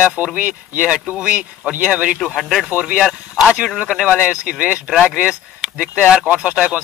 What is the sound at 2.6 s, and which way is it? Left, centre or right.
Speech, centre.